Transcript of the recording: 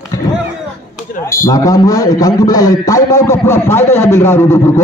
नाकाम हुए, एक अंक मिला, टाइम आउट का पूरा फायदा यहाँ मिल रहा है रुद्रपुर को।